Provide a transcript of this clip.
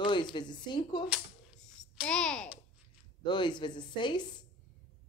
2 vezes 5? 10. 2 vezes 6?